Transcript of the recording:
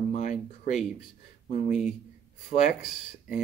Mind craves. When we flex.